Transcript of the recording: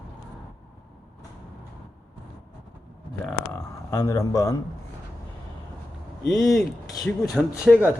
자, 안으로 한번 이 기구 전체가.